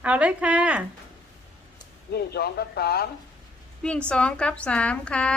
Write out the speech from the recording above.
เอาเลยค่ะ วิ่งสองกับสาม วิ่งสองกับสามค่